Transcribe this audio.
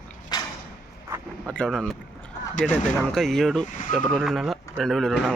అట్లా ఉన్నాను. డేట్ అయితే కనుక 7 ఫిబ్రవరి నెల 2024.